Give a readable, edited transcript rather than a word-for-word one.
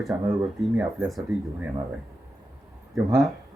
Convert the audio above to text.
चॅनलवरती मी आपल्यासाठी घेऊन येणार आहे. तेव्हा.